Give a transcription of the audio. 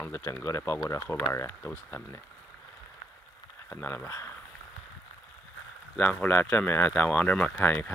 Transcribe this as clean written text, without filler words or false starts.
子整个的，包括这后边的都是他们的，看到了吧？然后呢，这面咱往这边看一看。